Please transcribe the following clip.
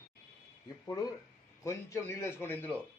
ఇప్పుడు కొంచెం నీళ్ళు వేసుకోండి ఇందులో.